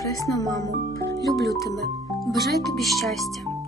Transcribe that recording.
Хресна мамо, люблю тебе, бажаю тобі щастя.